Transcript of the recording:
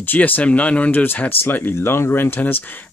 GSM 900s had slightly longer antennas.